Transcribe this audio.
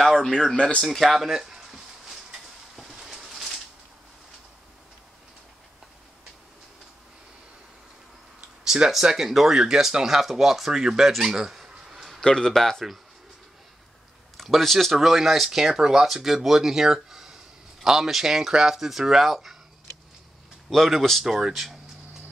Shower, mirrored medicine cabinet. See that second door? Your guests don't have to walk through your bedroom to go to the bathroom. But it's just a really nice camper. Lots of good wood in here. Amish handcrafted throughout. Loaded with storage.